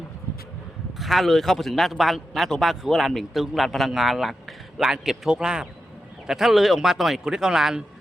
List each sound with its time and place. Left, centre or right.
0.9 s a man's voice: centre
6.2 s speech: centre